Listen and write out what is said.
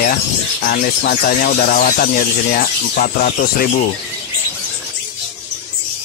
Ya, anis macanya udah rawatan ya di sini ya, 400.000.